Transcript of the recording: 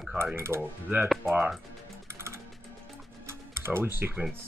Cutting go to that part. So which sequence?